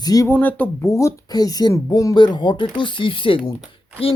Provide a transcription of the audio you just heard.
জীবনে তো বহুত খাইছেন বোম্বের হটেটো চিপস এগুন।